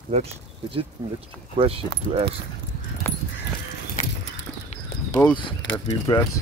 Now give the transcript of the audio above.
That's a legitimate question to ask. Both have been bred.